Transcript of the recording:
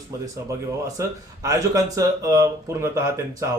मध्ये सहभागी व्हावं असं आयोजकांचं पूर्णतः त्यांचं.